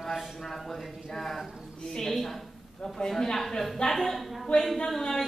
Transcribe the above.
Que no la puedes mirar y Sí, lo puedes mirar, pero date cuenta de una vez.